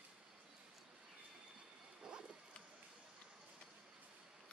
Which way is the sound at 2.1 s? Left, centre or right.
Right.